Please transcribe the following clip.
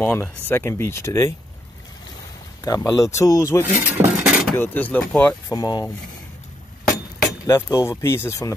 On the second beach today. Got my little tools with me. Built this little part from leftover pieces from the